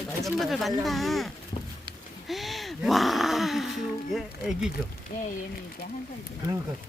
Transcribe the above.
친구들 많다. 와. 얘 애기죠. 예, 얘는 이제 한 살. 그러니까.